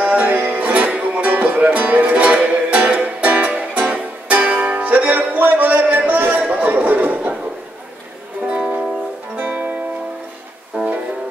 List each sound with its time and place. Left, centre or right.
0.0 s music: right
6.4 s a sound: right
9.4 s music: right